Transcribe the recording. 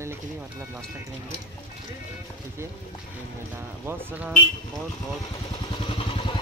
लेने के लिए मतलब नाश्ता करेंगे। ठीक है, ये मेला बहुत सारा बहुत बहुत।